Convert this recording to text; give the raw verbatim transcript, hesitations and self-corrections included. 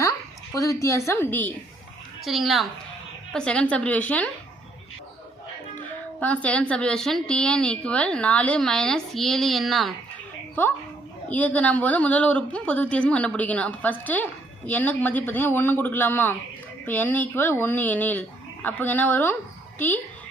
பொது வித்தியாசம் டி. சரிங்களா? இப்போ செகண்ட் சப்டிவிஷன் வாங்க. Second subdivision TN equal நாலு மைனஸ் ஏழு என்ன? இப்போது இதுக்கு நம்ம வந்து முதல் உறுப்பும் பொது வித்தியாசமும் கண்டுபிடிக்கணும். அப்போ ஃபஸ்ட்டு எண்ணுக்கு மதிப்பு பார்த்தீங்கன்னா ஒன்று கொடுக்கலாமா? இப்போ என் ஈக்குவல் ஒன்று எனில் அப்போ என்ன வரும்? டி.